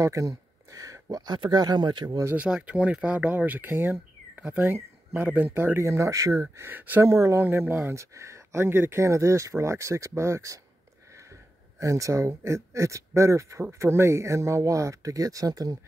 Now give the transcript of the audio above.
Talking, well, I forgot how much it was. It's like $25 a can, I think. Might have been 30, I'm not sure. Somewhere along them lines. I can get a can of this for like $6. And so it's better for me and my wife to get something.